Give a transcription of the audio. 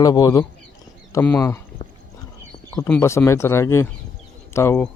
ತಮ್ಮ ಕುಟುಂಬ ಸಮೇತರಾಗಿ ತಾವು.